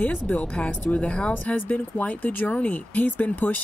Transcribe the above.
His bill passed through the House has been quite the journey. He's been pushing.